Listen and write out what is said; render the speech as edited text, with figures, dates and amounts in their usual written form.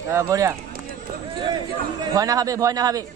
বঢ়িয়া, ভয় নাখাবি, ভয় নাখাবি।